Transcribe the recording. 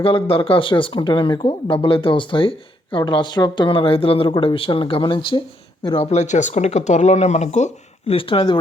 పథకాలకు దరఖాస్తు చేసుకుంటేనే మీకు డబ్బులు అయితే వస్తాయి. కాబట్టి రాష్ట్ర వ్యాప్తంగా ఉన్న రైతులందరూ కూడా ఈ విషయాలను గమనించి మీరు అప్లై చేసుకోండి. ఇక త్వరలోనే మనకు లిస్ట్ అనేది.